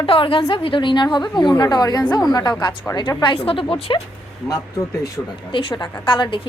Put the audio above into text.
Organza, ভিতরে inner হবে এবং ওড়নাটা অর্গানজা, ওড়নাটাও কাজ করা। এটার প্রাইস কত পড়ছে? মাত্র 2300 টাকা। 2300 টাকা। কালার দেখি।